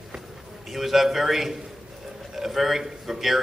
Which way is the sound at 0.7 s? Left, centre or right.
Centre.